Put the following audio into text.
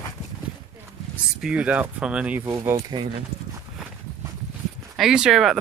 Spewed out from an evil volcano. Are you sure about the